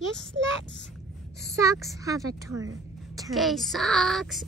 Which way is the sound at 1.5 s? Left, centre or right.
Centre.